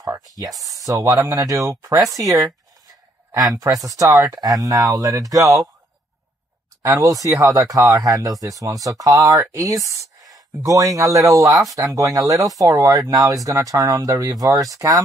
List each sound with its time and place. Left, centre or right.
0.7 s speech: right
1.3 s speech: right
5.3 s speech: right
6.8 s speech: right